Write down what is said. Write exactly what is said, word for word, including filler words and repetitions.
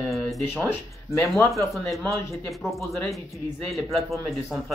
d'échange. Mais moi, personnellement, je te proposerai d'utiliser les plateformes.